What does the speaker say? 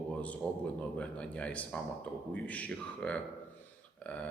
Зроблено вигнання із храма торгуючих.